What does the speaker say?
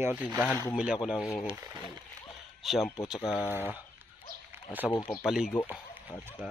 Ang tindahan, bumili ako ng shampoo tsaka sabon pampaligo at saka